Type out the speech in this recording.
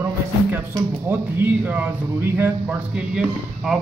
Azithromycin capsule बहुत ही ज़रूरी है बर्ड्स के लिए। आप।